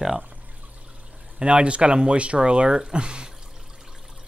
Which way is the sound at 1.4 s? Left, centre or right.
Right.